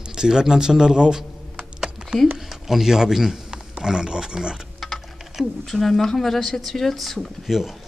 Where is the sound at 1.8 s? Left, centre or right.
Centre.